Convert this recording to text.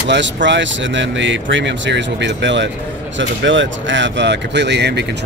Less price, and then the premium series will be the billet. So the billets have completely ambi control.